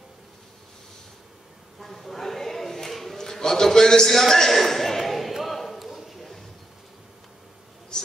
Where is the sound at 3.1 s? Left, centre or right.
Centre.